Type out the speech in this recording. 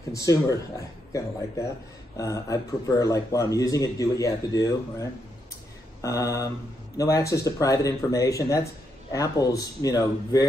Consumer, I kind of like that. I prefer, like, while I'm using it, do what you have to do, right? No access to private information. That's Apple's, you know, very